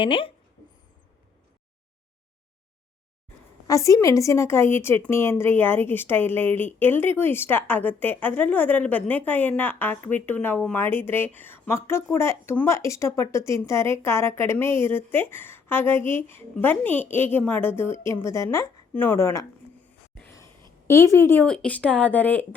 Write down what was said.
ಹಸಿ ಮೆಣಸಿನಕಾಯಿ ಚಟ್ನಿ ಅಂದರೆ ಯಾರಿಗಿಷ್ಟ ಇಲ್ಲ ಹೇಳಿ? ಎಲ್ರಿಗೂ ಇಷ್ಟ ಆಗುತ್ತೆ. ಅದರಲ್ಲೂ ಅದರಲ್ಲಿ ಬದನೆಕಾಯನ್ನು ಹಾಕಿಬಿಟ್ಟು ನಾವು ಮಾಡಿದರೆ ಮಕ್ಕಳು ಕೂಡ ತುಂಬ ಇಷ್ಟಪಟ್ಟು ತಿಂತಾರೆ. ಖಾರ ಕಡಿಮೆ ಇರುತ್ತೆ. ಹಾಗಾಗಿ ಬನ್ನಿ ಹೇಗೆ ಮಾಡೋದು ಎಂಬುದನ್ನು ನೋಡೋಣ. ಈ ವಿಡಿಯೋ ಇಷ್ಟ ಆದರೆ.